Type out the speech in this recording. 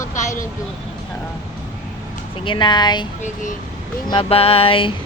Tayo ng Diyos. Oo. Sige, Nay. Sige. Ingat. Bye-bye.